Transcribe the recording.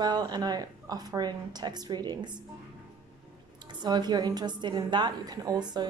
Well, and I'm offering text readings. So if you're interested in that, you can also